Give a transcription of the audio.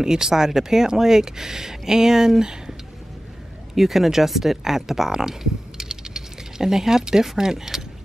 Each side of the pant leg, and you can adjust it at the bottom. And they have different